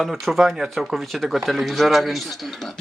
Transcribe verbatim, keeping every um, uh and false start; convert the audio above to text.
Czuwania całkowicie tego telewizora, więc.